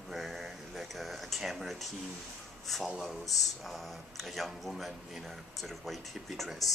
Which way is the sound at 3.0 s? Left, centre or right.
Centre.